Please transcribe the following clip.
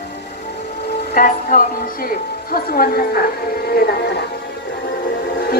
가스터빈실 서승원 하사 대답하라.